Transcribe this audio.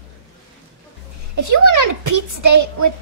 If you went on a pizza date with